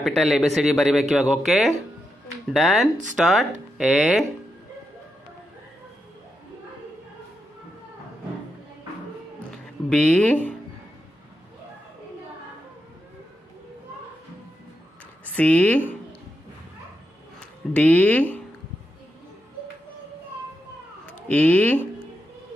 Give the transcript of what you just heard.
Capital ABCD ಬರಿಬೇಕು ಇವಾಗ. Okay, done. Start. A B C D E.